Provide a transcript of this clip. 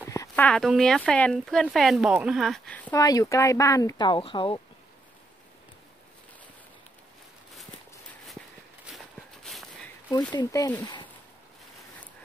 ป่าตรงนี้แฟนเพื่อนแฟนบอกนะคะ เพราะว่าอยู่ใกล้บ้านเก่าเขา อุ้ยตื่นเต้น